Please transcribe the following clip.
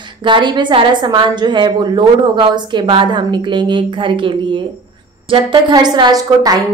गाड़ी पे सारा सामान जो है वो लोड होगा, उसके बाद हम निकलेंगे घर के लिए। जब तक हर्षराज को टाइम